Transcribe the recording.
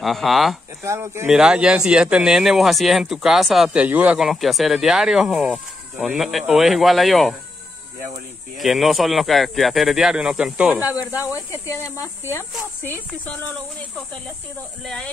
Ajá. Mira, Jensi, este nene vos así es en tu casa, ¿te ayuda con los quehaceres diarios o es igual a yo? Le hago limpieza. Que no solo en los quehaceres diarios, sino que en todo. La verdad, hoy que tiene más tiempo, sí, solo lo único que le ha